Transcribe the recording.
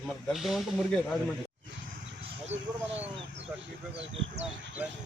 మన దరిద్రం అంతా మురిగే రాజమండ్రి. అది కూడా మనం.